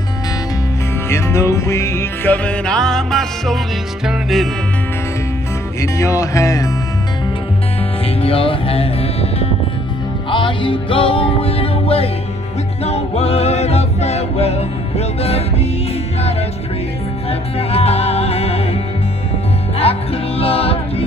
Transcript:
In the wink of an eye, my soul is turning. In your hand, in your hand. Are you going away with no word of farewell? Will there be not a trace left behind? I could love you.